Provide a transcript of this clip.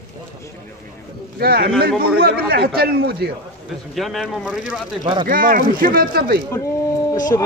كاع من البواب حتى المدير. باسم جميع الممرضين والأطباء. كاع وشبه الطبي.